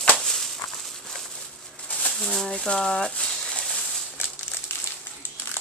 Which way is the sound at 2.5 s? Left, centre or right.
Centre.